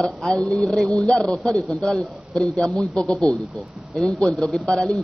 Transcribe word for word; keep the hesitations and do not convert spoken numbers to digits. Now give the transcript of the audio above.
Al irregular Rosario Central frente a muy poco público. El encuentro que para el